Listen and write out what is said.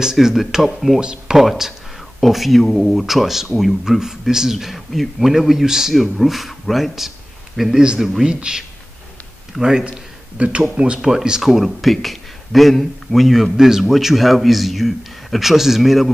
This is the topmost part of your truss or your roof. This is whenever you see a roof, right? And there's the ridge, right? The topmost part is called a peak. Then when you have this, what you have is a truss is made up of.